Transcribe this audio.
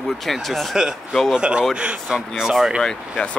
We can't just go abroad, something else. Sorry. Right? Yeah. So.